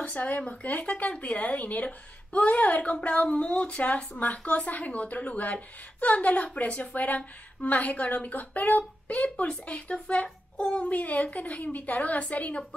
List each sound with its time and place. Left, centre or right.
0.0 s a woman's voice: left
10.9 s a woman's voice: left